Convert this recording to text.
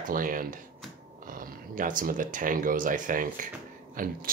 Land. Got some of the tangos, I think. I'm